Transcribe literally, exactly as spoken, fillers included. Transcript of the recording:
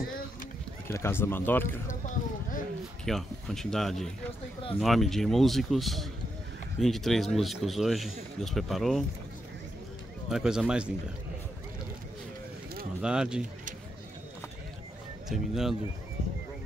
Aqui na Casa da Mandorca. Aqui, ó, quantidade enorme de músicos. vinte e três músicos hoje, Deus preparou. Olha a coisa mais linda. Irmandade. Terminando.